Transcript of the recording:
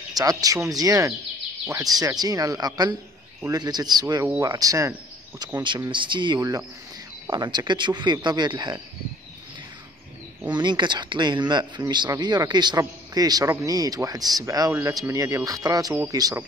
تعطشو مزيان واحد الساعتين على الأقل ولا 3 السوايع وهو عطشان، وتكون شمستيه ولا راه انت كتشوف فيه بطبيعة الحال. ومنين كتحط ليه الماء في المشربيه راه كيشرب نيت واحد 7 ولا 8 ديال الخطرات وهو كيشرب.